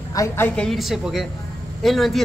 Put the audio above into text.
Hay que irse porque él no entiende.